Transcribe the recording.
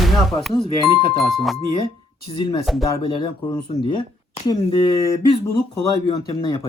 Ne yaparsınız? Vernik atarsınız. Niye? Çizilmesin, darbelerden korunsun diye. Şimdi biz bunu kolay bir yöntemden yapacağız.